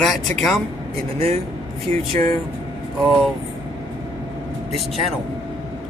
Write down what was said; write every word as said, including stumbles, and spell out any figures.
That to come in the new future of this channel.